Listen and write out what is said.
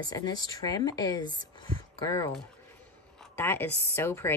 And this trim is, girl, that is so pretty.